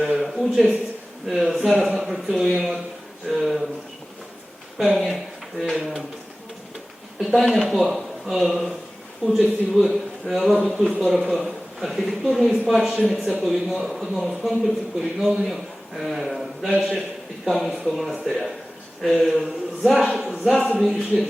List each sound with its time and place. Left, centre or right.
0.0 s a man's voice: centre
4.8 s a man's voice: centre
5.1 s a sound: centre
5.7 s speech: centre
7.2 s a man's voice: centre
12.0 s a man's voice: centre
16.7 s speech: centre
17.4 s a man's voice: centre